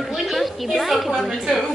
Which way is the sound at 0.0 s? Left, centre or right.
Centre.